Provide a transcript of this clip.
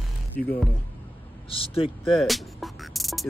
You're gonna stick that.